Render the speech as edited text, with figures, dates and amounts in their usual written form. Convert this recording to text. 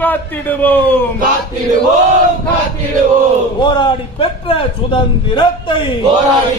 காத்திடுவோம், காத்திடுவோம், காத்திடுவோம். போராடி பெற்ற சுதந்திரத்தை, போராடி.